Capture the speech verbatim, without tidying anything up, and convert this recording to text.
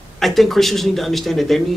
I think Christians need to understand that there needs